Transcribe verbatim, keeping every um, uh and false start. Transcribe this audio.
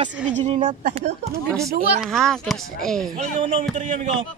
Class A ha, class A. Wala yung no, meter amigo.